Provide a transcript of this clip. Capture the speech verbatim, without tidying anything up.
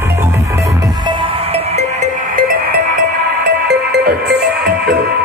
X P L.